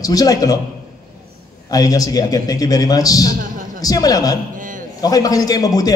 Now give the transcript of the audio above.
So would you like to know? Ayaw niya, sige. Again, thank you very much. Gusto niyo malaman? Yes. Okay, makinig kayo mabuti.